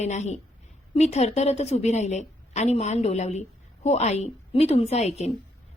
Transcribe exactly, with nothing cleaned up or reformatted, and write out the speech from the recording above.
नाही. मी थरथरतच उभी राहिले आणि मान डोलावली. हो आई, मी तुमचं ऐकेन.